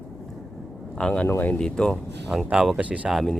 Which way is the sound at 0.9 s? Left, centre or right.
Centre.